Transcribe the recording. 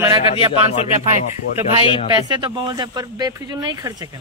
मना कर दिया, 500 रुपया फाइन। तो भाई पैसे तो बहुत है पर बेफिजूल नहीं खर्चे करना।